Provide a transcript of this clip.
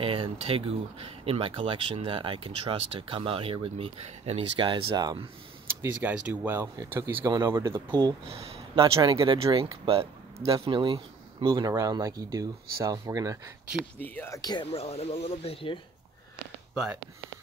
And Tegu in my collection that I can trust to come out here with me. And these guys do well. Here, Tookie's going over to the pool, not trying to get a drink, but definitely moving around like he do. So we're gonna keep the camera on him a little bit here. But